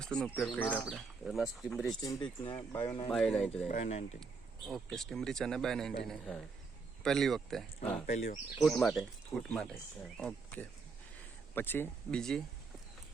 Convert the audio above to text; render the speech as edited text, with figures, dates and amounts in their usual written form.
વસ્તુનો ઉપયોગ કર્યો આપણે? એમાં સ્ટીમરીચ. સ્ટીમરીચ ને bio. Bio 99. Bio 19. Okay, Steamrich અને બાયો 99. હા. પહેલી વખતે? હા, પહેલી વખત. ફૂટ માટે. ફૂટ માટે, ઓકે. પછી બીજી?